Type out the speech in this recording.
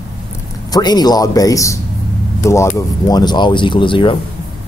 For any log base, the log of 1 is always equal to 0.